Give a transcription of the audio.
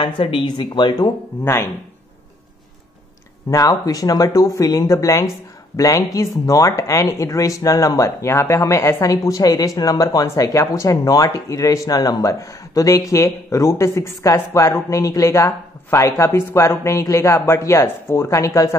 Answer d is equal to 9. Now question number 2, fill in the blanks. Blank is not an irrational number. यहाँ पे हमें ऐसा नहीं पूछा इरेशनल number कौन सा है, क्या पूछा है? Not irrational number. तो देखिए √6 का स्क्वायर रूट नहीं निकलेगा, 5 का भी स्क्वायर रूट नहीं निकलेगा, but yes 4 का निकल सकता।